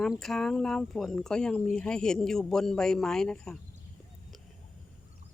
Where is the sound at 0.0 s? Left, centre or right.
Centre.